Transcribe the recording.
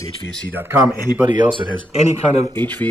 HVAC.com, anybody else that has any kind of HVAC